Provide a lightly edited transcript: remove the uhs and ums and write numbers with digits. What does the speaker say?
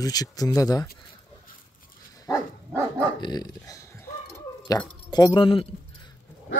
Çıktığında da ya kobranın.